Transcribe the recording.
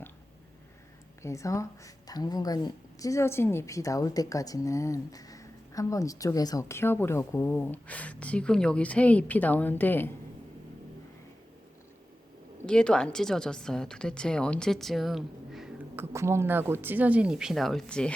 그래서 당분간 찢어진 잎이 나올 때까지는 한번 이쪽에서 키워보려고. 지금 여기 새 잎이 나오는데 얘도 안 찢어졌어요. 도대체 언제쯤 그 구멍나고 찢어진 잎이 나올지.